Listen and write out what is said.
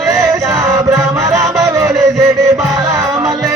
Bhramaramba గోలిసేటి Bala.